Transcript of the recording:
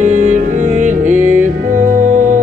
Divinità.